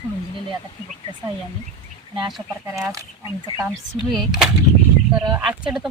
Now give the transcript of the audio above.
सोडून दिलेलं आहे आता ठिबकच्या साह्याने. आणि अशा प्रकारे आज आमचं काम सुरू आहे. तर आजच्या.